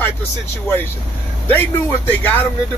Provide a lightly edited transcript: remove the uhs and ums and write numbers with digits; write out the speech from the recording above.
Type of situation. They knew if they got him to the